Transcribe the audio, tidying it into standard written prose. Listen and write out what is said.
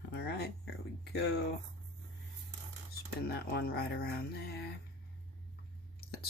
Alright, there we go. Spin that one right around there. Let's